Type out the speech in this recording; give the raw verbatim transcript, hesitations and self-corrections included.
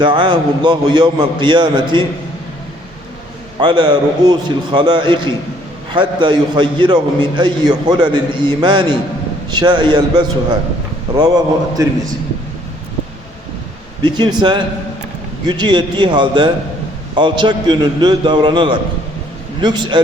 Da'ahu Allahu yevmel kıyameti ala ru'usil halâiki hatta yuhayyirahu min eyyi hulalil imani şâ'e yelbesuha. Ravahu Tirmizi. Bir kimse gücü yettiği halde alçak gönüllü davranarak lüks.